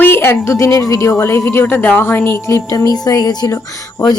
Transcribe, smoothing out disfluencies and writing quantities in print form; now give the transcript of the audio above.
ওই এক দুদিনের ভিডিও বলে, এই ভিডিওটা দেওয়া হয়নি, এই ক্লিপটা মিস হয়ে গেছিলো। ওই।